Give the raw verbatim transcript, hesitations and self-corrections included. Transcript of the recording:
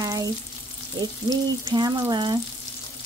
Guys, it's me, Pamela.